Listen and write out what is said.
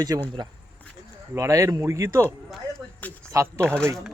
হয়েছে বন্ধুরা, লড়াইয়ের মুরগি তো স্বাদ তো হবেই।